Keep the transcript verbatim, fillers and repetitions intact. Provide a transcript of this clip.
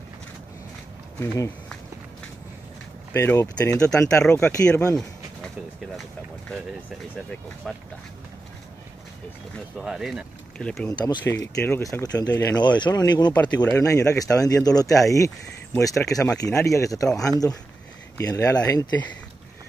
Uh-huh. Pero teniendo tanta roca aquí, hermano. No, pero es que la roca muerta esa, esa se compacta. Esto no, esto es arena. Que le preguntamos qué, qué es lo que están construyendo y le dije, no, eso no es ninguno particular, es una señora que está vendiendo lotes ahí, muestra que esa maquinaria que está trabajando y enreda a la gente.